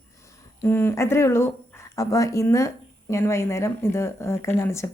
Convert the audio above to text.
അത്രയേ ഉള്ളൂ. അപ്പോൾ ഇന്ന് ഞാൻ വൈകുന്നേരം ഇത് ഒക്കെ നനച്ചപ്പോൾ.